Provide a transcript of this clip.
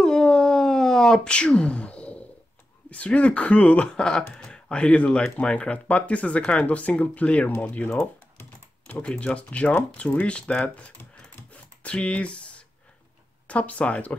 It's really cool. I really like Minecraft, but this is a kind of single player mode, you know. Okay, just jump to reach that tree's top side.